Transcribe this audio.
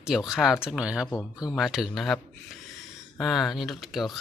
เกี่ยวข้าวสักหน่อยครับผมเพิ่งมาถึงนะครับ นี่รถเกี่ยว